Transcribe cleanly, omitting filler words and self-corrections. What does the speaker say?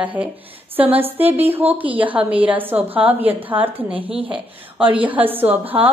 है। समझते भी हो कि यह मेरा स्वभाव यथार्थ नहीं है और यह स्वभाव।